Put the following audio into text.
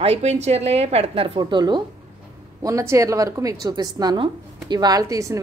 అయిపోయిన చీరలే పెడుతున్నారు ఫోటోలు, ఉన్న చీరల వరకు మీకు చూపిస్తున్నాను. ఇవాళ తీసిన.